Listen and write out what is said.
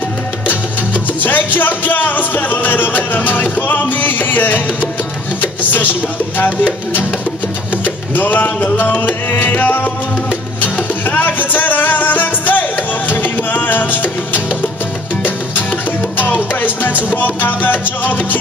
So take your girl, spend a little bit of money for me, yeah. So she might be happy, no longer lonely, oh. I could tell her out the next day for pretty much free. You were always meant to walk out that door. The key.